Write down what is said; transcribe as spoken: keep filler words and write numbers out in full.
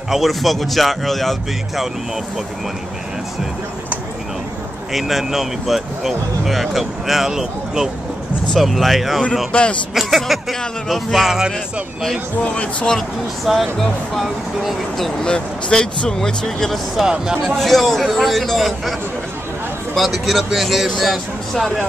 I would have fucked with y'all earlier. I was busy counting the motherfucking money, man. That's it. You know, ain't nothing on me, but oh, I got a couple now. A little, little something light. I don't know. We the best, man. South Carolina, little five hundred, something light. We forward, twenty-two side, go five. We doing what we do, man. Stay tuned. Wait till you get a side, man. Yo, you already know. About to get up in here, man.